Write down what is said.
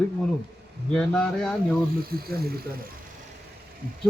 म्हणून येणाऱ्या निवडणुकीच्या निमित्तानं इच्छुक.